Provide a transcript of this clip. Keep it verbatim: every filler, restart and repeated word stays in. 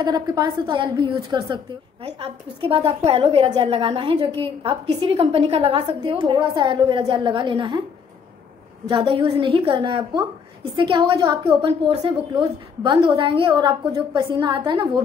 अगर आपके पास हो तो जेल भी यूज कर सकते हो। आप उसके बाद आपको aloe vera gel लगाना है, जो कि आप किसी भी कंपनी का लगा सकते हो। थोड़ा सा aloe vera gel लगा लेना है, ज़्यादा यूज नहीं करना है आपको। इससे क्या होगा, जो आपके ओपन पोर्स हैं वो क्लोज बंद हो जाएंगे और आपको जो पसीना आता है ना वो।